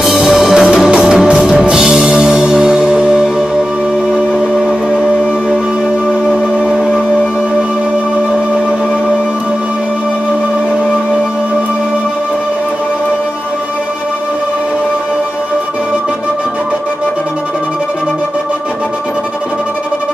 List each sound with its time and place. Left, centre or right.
0.0 s music: centre
0.7 s music: centre
4.3 s music: centre
6.6 s music: centre